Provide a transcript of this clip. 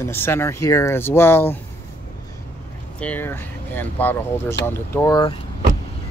In the center here as well. Right there, and bottle holders on the door.